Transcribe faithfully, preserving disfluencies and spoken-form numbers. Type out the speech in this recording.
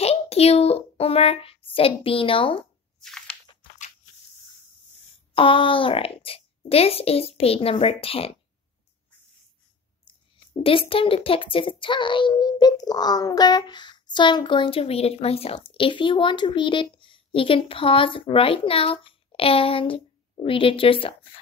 Thank you, Umar, said Bino. All right, this is page number ten. This time the text is a tiny bit longer, so I'm going to read it myself. If you want to read it, you can pause right now and read it yourself.